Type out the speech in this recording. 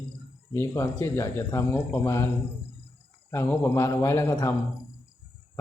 มีความคิดอยากจะทำงบประมาณ ตั้งงบประมาณเอาไว้แล้วก็ทำ